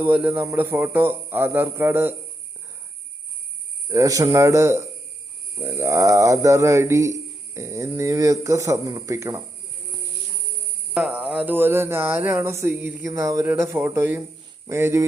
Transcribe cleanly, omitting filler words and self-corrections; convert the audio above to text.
അതുപോലെ നമ്മുടെ photo, Aadhaar card, ration card, Aadhaar ID എന്നിവയൊക്കെ സമർപ്പിക്കണം. അതുപോലെ തന്നെ ആരാണോ സ്വീകരിക്കുന്നത് അവരുടെ ഫോട്ടോയും മേരി.